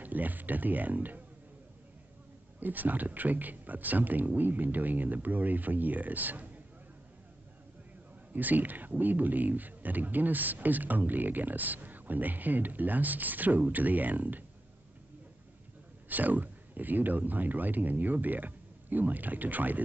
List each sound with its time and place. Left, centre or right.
0.0 s speech: right
2.6 s speech: right
8.3 s speech: right
16.1 s speech: right